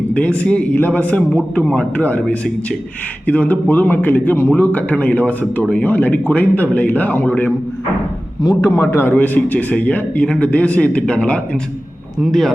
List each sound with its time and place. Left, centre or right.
0.1 s speech: left
8.4 s a man's voice: left
9.1 s speech: left
12.2 s speech: centre